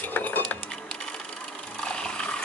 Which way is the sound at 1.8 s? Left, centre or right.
Centre.